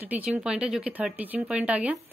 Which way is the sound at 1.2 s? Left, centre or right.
Right.